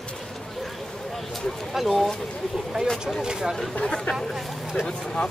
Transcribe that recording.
Hallo, kann ich euch Schokoriegel anbieten?